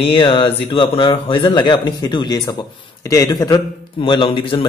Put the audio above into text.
যিটো আপোনাৰ হয় যেন লাগে, আপুনি সেইটো উলিয়াই চাব। এতিয়া এইটো ক্ষেত্ৰত মই লং ডিভিজন।